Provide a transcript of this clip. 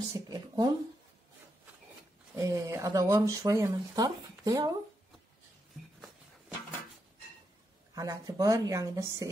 امسك الكم ادوره شوية من الطرف بتاعه على اعتبار يعني بس.